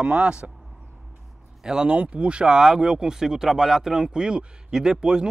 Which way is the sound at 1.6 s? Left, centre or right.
Centre.